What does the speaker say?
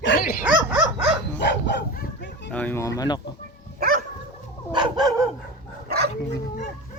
Ah, yung mga manok. Oh.